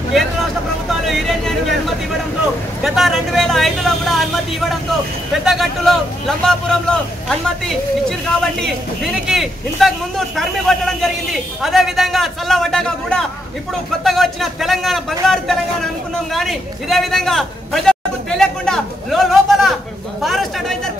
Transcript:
కేంద్ర రాష్ట్ర ప్రభుత్వాలు యురేనియానికి అనుమతి ఇవ్వడంతో గత 2005లో కూడా అనుమతి ఇవ్వడంతో పెద్దగట్టులో లంబాపురంలో అనుమతి ఇచ్చింది కాబట్టి దీనికి ఇంతకు ముందు తరిమి కొట్టడం జరిగింది. అదే విధంగా చల్లబడ్డాక కూడా ఇప్పుడు కొత్తగా వచ్చిన తెలంగాణ బంగారు తెలంగాణ అనుకున్నాం, కానీ ఇదే విధంగా ప్రజలకు తెలియకుండా లోపల ఫారెస్ట్ అడ్వైజర్.